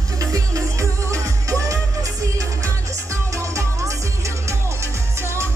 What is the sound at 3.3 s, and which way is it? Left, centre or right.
Music, right.